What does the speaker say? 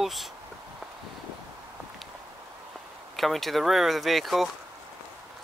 Coming to the rear of the vehicle,